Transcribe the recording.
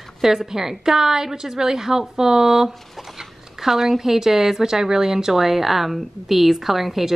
There's a parent guide, which is really helpful. Coloring pages, which I really enjoy these coloring pages.